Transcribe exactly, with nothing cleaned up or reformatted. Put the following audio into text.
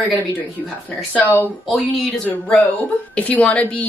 We're gonna be doing Hugh Hefner. So all you need is a robe. If you wanna be